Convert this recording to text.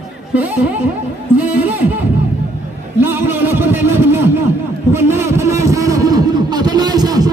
Ya ne? La haula wala quwwata illa billah. Wannan ta Aisha na gudu, a ta Aisha.